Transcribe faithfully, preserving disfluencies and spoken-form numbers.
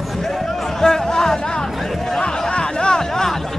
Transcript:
أعلى أعلى أعلى.